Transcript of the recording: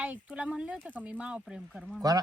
ऐक, तुला म्हणले होते का मी माव प्रेम कर म्हणून? कोणा?